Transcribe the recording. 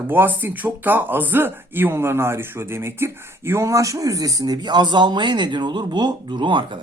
Bu asitin çok daha azı iyonlarına ayrışıyor demektir. İyonlaşma yüzdesinde bir azalmaya neden olur bu durum arkadaşlar.